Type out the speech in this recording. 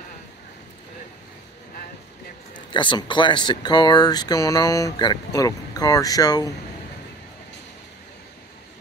Got some classic cars going on. Got a little car show.